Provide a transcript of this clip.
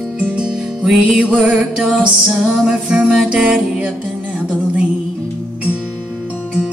We worked all summer for my daddy up in Abilene.